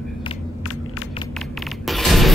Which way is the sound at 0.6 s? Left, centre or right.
Left.